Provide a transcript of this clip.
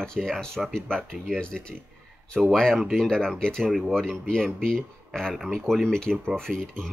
Here and swap it back to USDT. So while I'm doing that, I'm getting reward in BNB and I'm equally making profit in